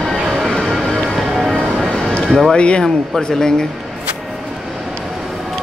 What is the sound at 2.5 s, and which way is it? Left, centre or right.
Speech, left.